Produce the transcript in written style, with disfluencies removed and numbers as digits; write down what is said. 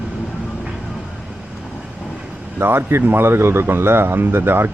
இந்த ஆர்கிட் மலர்கள் இருக்கும்ல, அந்த.